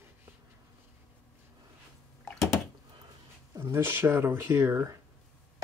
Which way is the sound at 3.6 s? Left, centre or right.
Right.